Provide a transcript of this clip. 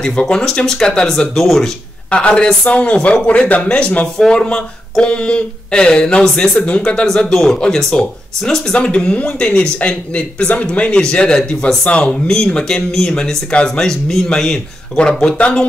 Quando nós temos catalisadores, a reação não vai ocorrer da mesma forma como na ausência de um catalisador. Olha só, se nós precisamos de muita energia, precisamos de uma energia de ativação mínima, que é mínima nesse caso, mais mínima ainda. Agora, botando um